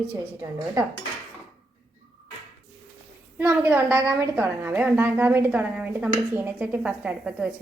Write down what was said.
വെച്ചിട്ടുണ്ട് കേട്ടോ. നമുക്കിത് ഉണ്ടാക്കാൻ വേണ്ടി തുടങ്ങാവേ. ഉണ്ടാക്കാൻ വേണ്ടി നമ്മൾ ചീനച്ചട്ടി ഫസ്റ്റ് അടുപ്പത്ത് വെച്ച്.